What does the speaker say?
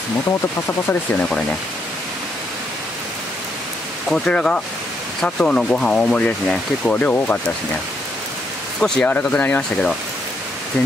もともとパサパサですよね、これね。こちらがサトウのご飯大盛りですね。結構量多かったですね。少し柔らかくなりましたけど、全